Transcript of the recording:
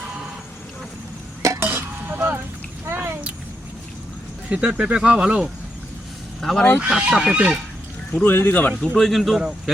শীতের পেঁপে খাওয়া ভালো, আবার এই টাটকা পেঁপে পুরো হেলদি খাবার দুটোই কিন্তু।